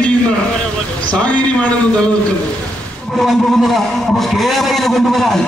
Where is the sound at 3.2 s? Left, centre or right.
Centre.